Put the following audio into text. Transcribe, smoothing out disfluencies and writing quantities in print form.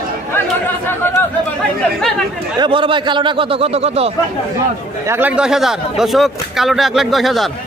এ বড় ভাই, কালোটা কত কত কত? 1,10,000। দর্শক, কালোটা 1,10,000।